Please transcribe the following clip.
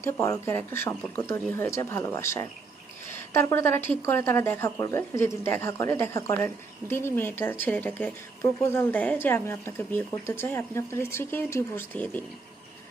পরকীয়ার একটা সম্পর্ক তৈরি হয়ে যায় ভালোবাসায়। তারপরে তারা ঠিক করে তারা দেখা করবে। যেদিন দেখা করে, দেখা করার দিনই মেয়েটা ছেলেটাকে প্রপোজাল দেয় যে আমি আপনাকে বিয়ে করতে চাই, আপনি আপনার স্ত্রীকে ডিভোর্স দিয়ে দিন।